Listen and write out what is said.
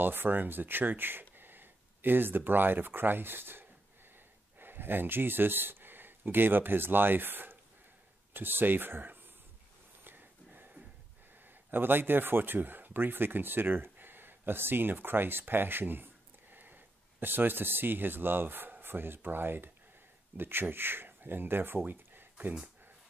Affirms the church is the bride of Christ, and Jesus gave up his life to save her. I would like, therefore, to briefly consider a scene of Christ's passion so as to see his love for his bride, the church, and therefore we can